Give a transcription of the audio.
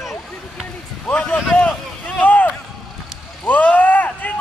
Boa, Dodô! De novo! Boa! De